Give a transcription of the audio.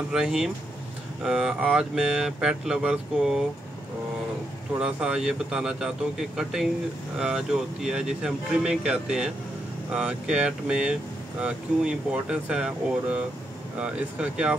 रहीम। आज मैं पेट लवर्स को थोड़ा सा ये बताना चाहता हूँ कि कटिंग जो होती है, जिसे हम ट्रिमिंग कहते हैं, कैट में क्यों इम्पोर्टेंस है और इसका क्या।